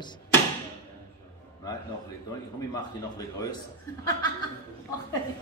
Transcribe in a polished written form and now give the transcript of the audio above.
Nein, noch ein bisschen. Komm, ich mache die noch ein bisschen grösser. Okay.